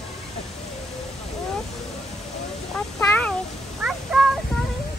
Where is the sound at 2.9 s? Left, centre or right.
Centre.